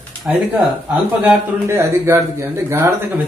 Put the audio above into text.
అధిక అల్ప గాఢత నుండి అధిక గాఢతకి అంటే గాఢతకు.